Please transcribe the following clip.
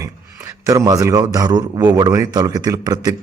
तर माजलगाव, धारूर व वडवणी तालुक्यातील प्रत्येक.